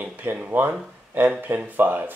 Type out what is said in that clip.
Pin 1 and pin 5.